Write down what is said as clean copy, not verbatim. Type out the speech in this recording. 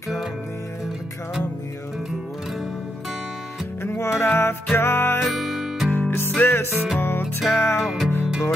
Company and the company of the world. And what I've got is this small town. Lord.